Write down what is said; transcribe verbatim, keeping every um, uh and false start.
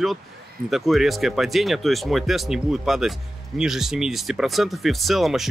Не такое резкое падение, то есть мой тест не будет падать ниже семидесяти процентов, и в целом ощущение.